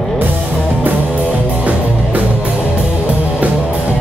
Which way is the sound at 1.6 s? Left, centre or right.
Right.